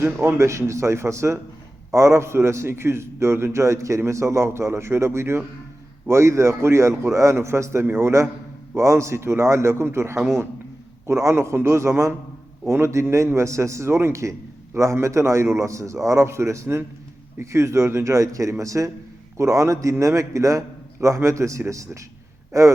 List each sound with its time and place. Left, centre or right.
0.0 s a man's voice: right